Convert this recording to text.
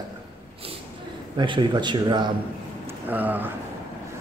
Make sure you got your